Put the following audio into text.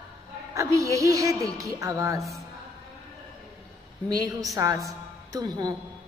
अभी यही है दिल की आवाज़, मैं हूँ साज, तुम हो।